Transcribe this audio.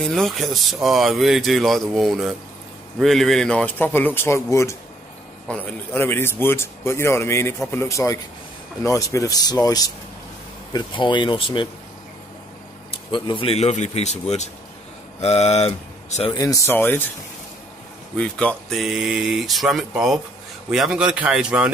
Look at this. Oh, I really do like the walnut. Really, really nice. Proper looks like wood. I know it is wood, but you know what I mean. It proper looks like a nice bit of sliced bit of pine or something. But lovely, lovely piece of wood. So inside, we've got the ceramic bulb. We haven't got a cage round.